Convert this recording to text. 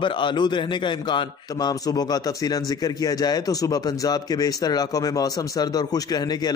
आलूद रहने का इम्कान। तमाम सूबों का तफसीलन जिक्र किया जाए तो सूबा पंजाब के बेशतर इलाकों में मौसम सर्द और खुश्क रहने के।